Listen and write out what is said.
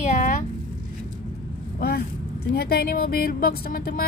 Ya. Wah, ternyata ini mobil box teman-teman.